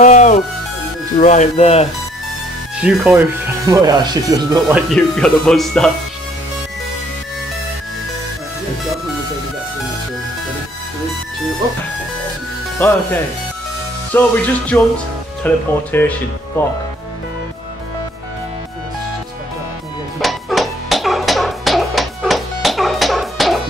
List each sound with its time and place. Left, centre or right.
0.0 s speech: centre
2.8 s speech: centre
12.7 s speech: centre
20.2 s music: centre